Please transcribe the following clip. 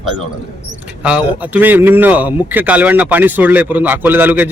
फायदा होणार आहे. तुम्ही निम्न मुख्य कालव्यांना पाणी सोडलंय, परंतु अकोले तालुक्यात.